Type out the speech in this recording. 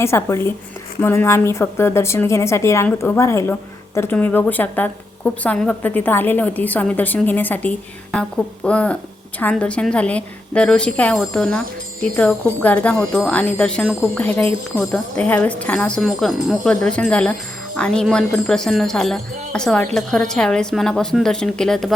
सापडली, म्हणून आम्ही फक्त दर्शन घेण्यासाठी रांगेत उभा राहिलो. तर तुम्ही बघू शकतात, खूप स्वामी भक्त तिथं आलेले होती स्वामी दर्शन घेण्यासाठी. खूप छान दर्शन झाले. दरवर्षी काय होतं ना, तिथं खूप गर्दा होतो आणि दर्शन खूप घाईघाईत होतं. तर ह्यावेळेस छान असं मोकळं मोकळं दर्शन झालं आणि मन पण प्रसन्न झालं. असं वाटलं खरंच ह्यावेळेस मनापासून दर्शन केलं. तर.